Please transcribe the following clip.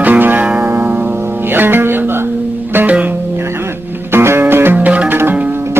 يلا يلا. يا محمد.